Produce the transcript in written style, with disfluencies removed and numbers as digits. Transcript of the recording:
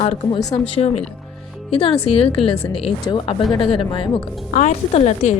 ആർക്കും ഒരു സംശയവുമില്ല. ഇതാണ് സീരിയൽ കില്ലേഴ്സിന്റെ ഏറ്റവും അപകടകരമായ മുഖം. 1970.